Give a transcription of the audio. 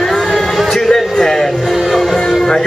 ชื่อเล่นแอน อายุ